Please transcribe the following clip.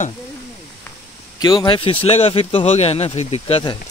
क्यों भाई फिसलेगा फिर तो हो गया ना, फिर दिक्कत है।